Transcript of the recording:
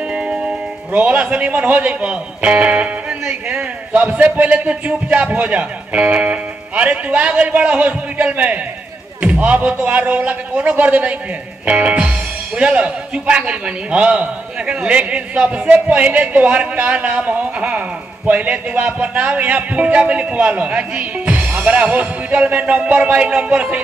रोला से निमन हो जाइब। नहीं है। सबसे पहले तू चुपचाप हो जा। अरे तू आ गई बड़ा हॉस्पिटल में, अब तुम्हार रोला के कोनो गर्ज नहीं है, बुझल? चुपा गइल बानी। हाँ, लेकिन सबसे पहले तुम्हार का नाम हो? हाँ। पहले तू अपन नाम यहाँ पुर्जा में लिखवा लो। हाँ जी। हमारा हॉस्पिटल में number by number से।